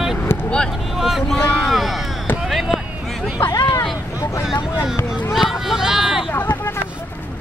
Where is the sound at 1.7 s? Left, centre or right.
Centre.